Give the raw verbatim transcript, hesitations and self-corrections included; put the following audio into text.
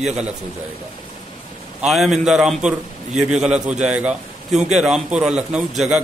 ये गलत हो जाएगा। I am in the Rampur, ये भी गलत हो जाएगा, क्योंकि रामपुर और लखनऊ जगह।